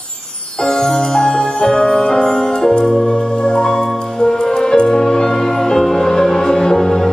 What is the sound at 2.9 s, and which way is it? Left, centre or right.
Organ, left.